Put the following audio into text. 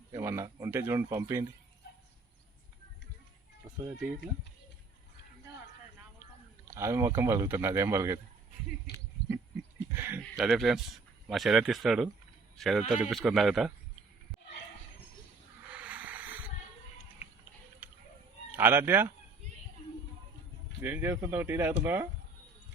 ఏమన్నా ఉంటే చూడండి, పంపింది. వస్తుందా టీ ఇట్లా? ఆమె మొక్కం పలుకుతున్నా, అదేం పలకదు. సరే ఫ్రెండ్స్, మా శరత్ ఇస్తాడు, శరత్తో ఇప్పించుకొని తాగుతా. ఆరాధ్య, ఏం చేస్తున్నావు? టీ తాగుతున్నావా?